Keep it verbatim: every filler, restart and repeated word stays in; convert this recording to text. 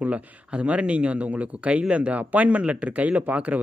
அது மாதிரி நீங்கள் அந்த உங்களுக்கு கையில் அந்த அப்பாயின்மெண்ட் லெட்டர் கையில் பார்க்குற.